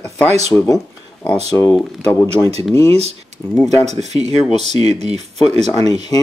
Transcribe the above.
A thigh swivel, also double jointed knees. Move down to the feet here, we'll see the foot is on a hinge.